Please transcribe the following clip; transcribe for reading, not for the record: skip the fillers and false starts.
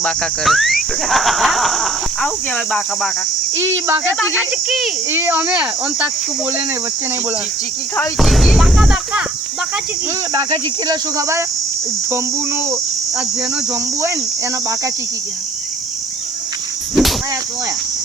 બાકા કરે. આવું કહેવાય બાકા બાકા. ઈ બાકા ચીકી. ચીકી. એ અમે આમ તાક તું બોલે નહીં, વચ્ચે નહીં બોલે. ચીકી ખાવી ચીકી. બાકા બાકા બાકા ચીકી. બાકા ચીકી એટલે શું ખબર? જોંબુનું, આ જેનો જોંબુ હોય ને એનો બાકા ચીકી કહેવાય. આયા તું આયા.